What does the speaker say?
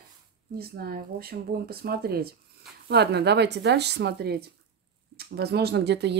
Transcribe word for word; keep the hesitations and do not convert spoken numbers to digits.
Не знаю, в общем, будем посмотреть. Ладно, давайте дальше смотреть. Возможно, где-то есть.